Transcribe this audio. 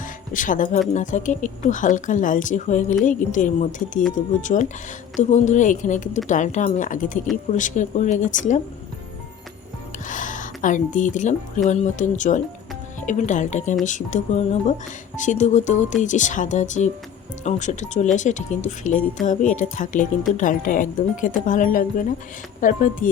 সাদা ভাব না থাকে, একটু হালকা লালচে হয়ে গেলেই কিন্তু এর মধ্যে দিয়ে দেবো জল। তো বন্ধুরা, এখানে কিন্তু ডালটা আমি আগে থেকেই পরিষ্কার করে রেখেছিলাম। আর দিয়ে দিলাম পরিমাণ মতন জল। এবার ডালটাকে আমি সিদ্ধ করে নেবো। সিদ্ধ করতে করতে এই যে সাদা যে অংশটা চলে আসে, এটা কিন্তু ফেলে দিতে হবে। এটা থাকলে কিন্তু ডালটা একদমই খেতে ভালো লাগবে না। তারপর দিয়ে